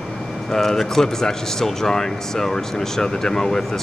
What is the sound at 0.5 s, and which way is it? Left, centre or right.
Speech, centre.